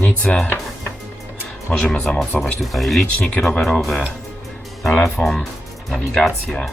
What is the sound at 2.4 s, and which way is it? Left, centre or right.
Speech, centre.